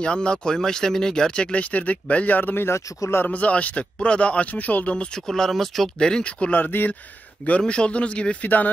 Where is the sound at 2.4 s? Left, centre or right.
Left.